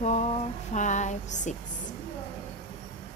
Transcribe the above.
4, 5, 6.